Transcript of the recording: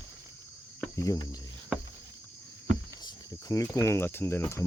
이게 문제예요. 국립공원 같은 데는 가면.